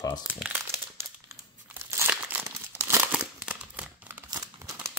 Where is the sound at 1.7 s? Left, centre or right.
Right.